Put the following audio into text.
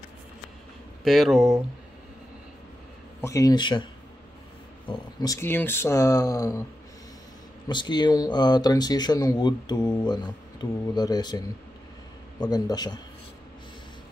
Pero makinis siya. Oh, maski yung transition ng wood to the resin, maganda siya.